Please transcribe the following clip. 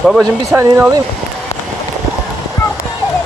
Babacım bir saniyeni alayım.